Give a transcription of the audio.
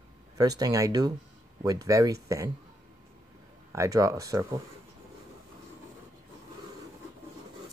First thing I do, with very thin, I draw a circle.